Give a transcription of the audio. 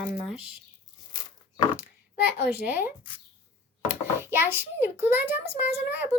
Ve oje. Yani şimdi kullanacağımız malzemeler.